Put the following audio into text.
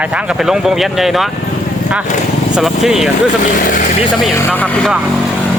ายทางก็ไปลงวงเวียนใหญ่เนาะ อ่ะสำหรับที่นี่ก็คือสมีเนาะครับพี่น้อง